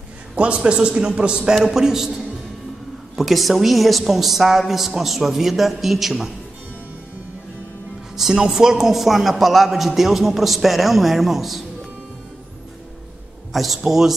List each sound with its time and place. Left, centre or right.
0.4 s a man's voice: right
3.2 s a man's voice: centre
8.2 s a man's voice: centre
13.5 s a man's voice: centre